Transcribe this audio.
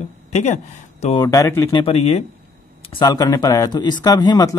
ठीक है, तो डायरेक्ट लिखने पर ये सॉल्व करने पर आया। तो इसका भी मतलब।